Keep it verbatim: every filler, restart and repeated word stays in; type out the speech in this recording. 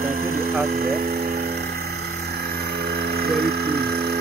You can see the house there. Very cool.